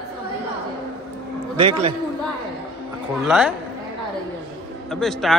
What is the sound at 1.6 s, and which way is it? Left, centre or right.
Speech, centre.